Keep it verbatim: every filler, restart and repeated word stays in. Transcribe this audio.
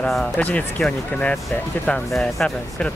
らよじに月夜に行くねって言ってたんで、多分来る。